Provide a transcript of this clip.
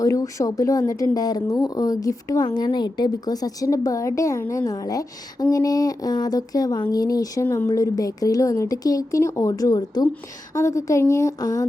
ഒരു ഷോപ്പിൽ വന്നിട്ടുണ്ടായിരുന്നു ഗിഫ്റ്റ് വാങ്ങാനായിട്ട്, because അച്ഛന്റെ ബർത്ത്ഡേ ആണ് നാളെ. അങ്ങനെ അതൊക്കെ വാങ്ങിയതിന് ശേഷം നമ്മളൊരു ബേക്കറിയിൽ വന്നിട്ട് കേക്കിന് ഓർഡർ കൊടുത്തു. അതൊക്കെ കഴിഞ്ഞ് ആ.